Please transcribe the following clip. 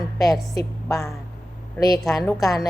80 บาท เลขานุการ